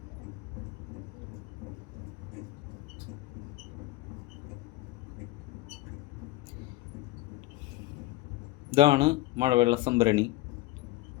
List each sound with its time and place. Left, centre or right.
8.7 s speech: centre